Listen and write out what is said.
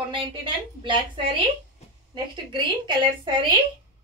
499 black saree. Next green colour saree.